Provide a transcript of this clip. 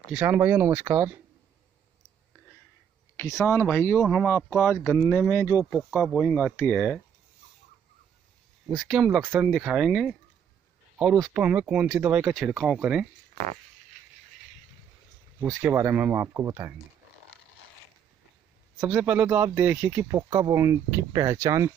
किसान भाइयों नमस्कार। किसान भाइयों, हम आपको आज गन्ने में जो पोक्का बोइंग आती है उसके हम लक्षण दिखाएंगे और उस पर हमें कौन सी दवाई का छिड़काव करें उसके बारे में हम आपको बताएंगे। सबसे पहले तो आप देखिए कि पोक्का बोइंग की पहचान।